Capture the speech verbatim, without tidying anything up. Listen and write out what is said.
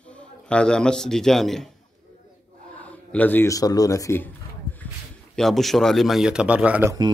هذا مسجد جامع الذي يصلون فيه. يا بشرى لمن يتبرع لهم.